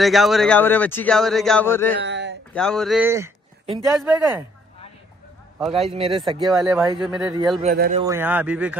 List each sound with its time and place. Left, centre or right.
0.0 s speech: centre
2.0 s a sound: right
2.5 s a man's voice: centre
5.9 s speech: centre
6.4 s speech: centre
7.6 s a man's voice: right
8.0 s speech: centre